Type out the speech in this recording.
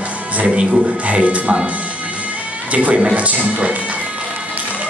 Z rybníku Hejtman. Děkujeme, Kačenko.